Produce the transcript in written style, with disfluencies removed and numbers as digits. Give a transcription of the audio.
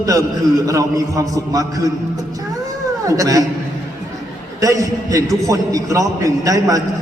เติมคือเรามีความสุขมากขึ้น ถูกไหม ได้เห็นทุกคนอีกรอบหนึ่งได้มา